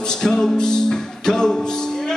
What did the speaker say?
Copes, Copes.